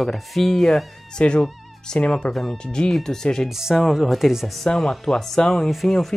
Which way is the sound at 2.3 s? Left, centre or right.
Centre.